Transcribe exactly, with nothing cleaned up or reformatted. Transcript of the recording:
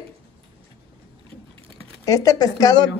Este pescado.